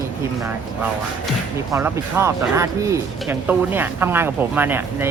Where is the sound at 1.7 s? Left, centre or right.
Centre.